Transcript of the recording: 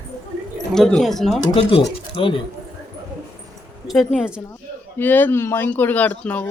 చట్నీ వేసినావు? ఇంకొద్దు, లేదు. చట్నీ వేసినావు? ఏది మా ఇంకోటి కడుతున్నావు?